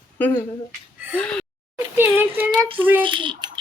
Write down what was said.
টেনে টেনে তুলে দিই।